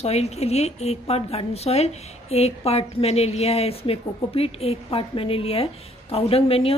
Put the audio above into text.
Soil के लिए एक part garden soil, एक पार्ट मैंने लिया है इसमें कोकोपीट, एक पार्ट मैंने लिया है cow dung manure.